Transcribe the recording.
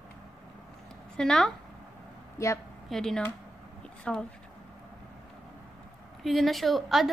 So now, yep, you already know, it's solved. We're gonna show other.